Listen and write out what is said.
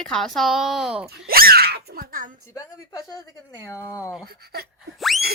가서 도망감. 지방흡입 하셔야 되겠네요.